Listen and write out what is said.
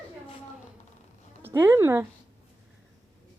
Gidelim mi?